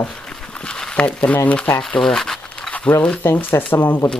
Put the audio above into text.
That the manufacturer really thinks that someone would